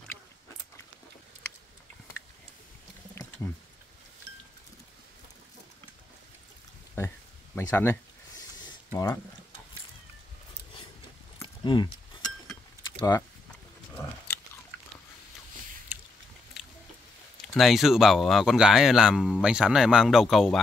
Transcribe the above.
Đây, bánh sắn này. Ngon lắm. Đó. Này anh Sự bảo con gái làm bánh sắn này mang đầu cầu bán.